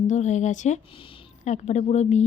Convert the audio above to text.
হয়ে গেছে, একবারে পুরো মিহি।